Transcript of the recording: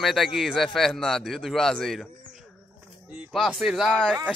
Aqui, Zé Fernando, viu, do Juazeiro. Parceiros,